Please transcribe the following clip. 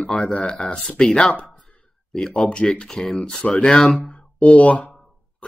Either speed up, the object can slow down, or